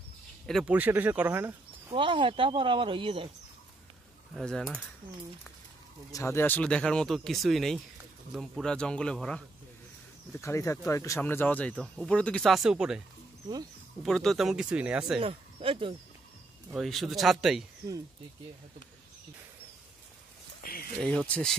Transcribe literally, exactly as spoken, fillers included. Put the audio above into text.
এটা পরিষ্কার টরিষ্কার করা হয় না? করা হয়, তারপর আবার হইয়ে যায়। হয়ে যায় না। ছাদে আসলে দেখার মতো কিছুই নেই, একদম পুরা জঙ্গলে ভরা। যদি খালি থাকতো আর একটু সামনে যাওয়া যাইতো। উপরে তো কিছু আছে, উপরে উপরে তো তেমন কিছুই নেই, আছে? এই তো ওই শুধু ছাদটাই। এই হচ্ছে।